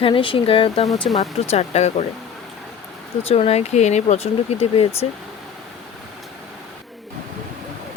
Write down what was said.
এখানে সিঙ্গারার দাম হচ্ছে মাত্র 4 টাকা করে। তো চোনায় খেয়ে নিয়ে প্রচণ্ড খিদে পেয়েছে।